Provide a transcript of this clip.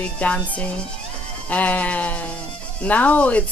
Dancing. Now it's